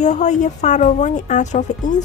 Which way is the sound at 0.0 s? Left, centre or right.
Left.